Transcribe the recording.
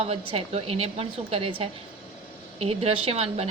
છે, તો એને પણ શું કરે છે? એ દ્રશ્યમાન બનાવે.